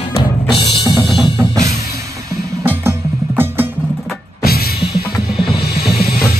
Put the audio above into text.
(no speech)